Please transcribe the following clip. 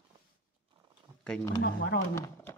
Kinh mà. Quá rồi mà.